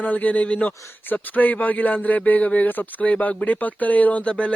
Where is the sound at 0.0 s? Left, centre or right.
Left.